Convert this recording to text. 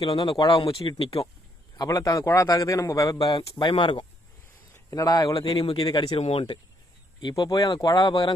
வந்து அந்த குழாவை முச்சிக்கிட்டு நிற்கும். அப்போல்லாம் அந்த குழா தாக்கிறதுக்கு நம்ம பயமாக இருக்கும், என்னடா இவ்வளோ தேனி முக்கியது கடிச்சிருமோன்ட்டு. இப்போ போய் அந்த குழாவை பார்க்குறேன்.